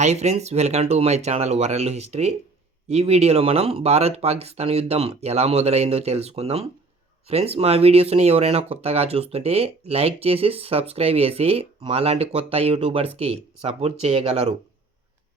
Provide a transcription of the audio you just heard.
Hi friends, welcome to my channel World History. ఈ వీడియోలో మనం భారత్ పాకిస్తాన్ యుద్ధం ఎలా మొదలైందో తెలుసుకుందాం. ఫ్రెండ్స్, మా వీడియోస్ని ఎవరైనా కొత్తగా చూస్తుంటే లైక్ చేసి సబ్స్క్రైబ్ చేసి మాలాంటి కొత్త యూట్యూబర్స్కి సపోర్ట్ చేయగలరు.